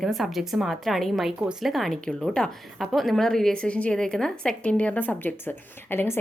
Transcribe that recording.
Subjects മാത്രമാണ് ഈ my കോഴ്സിൽ കാണിക്കുള്ളൂ കേട്ടോ. അപ്പോൾ നമ്മൾ റീ രജിസ്ട്രേഷൻ ചെയ്തേക്കുന്ന സെക്കൻഡ് ഇയറിന്റെ സബ്ജക്ട്സ് അല്ലെങ്കിൽ.